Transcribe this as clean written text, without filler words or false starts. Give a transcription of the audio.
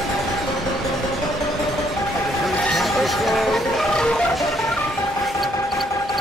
The first half.